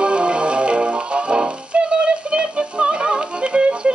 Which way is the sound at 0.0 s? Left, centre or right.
Right.